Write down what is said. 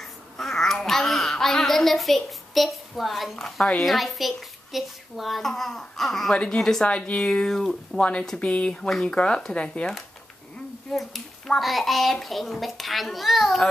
I'm gonna fix this one. Are you? And I fixed this one. What did you decide you wanted to be when you grow up today, Theo? An airplane mechanic. Oh,